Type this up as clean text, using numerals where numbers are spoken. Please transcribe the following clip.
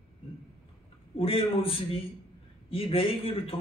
우리의 모습이 이 레위기를 통해.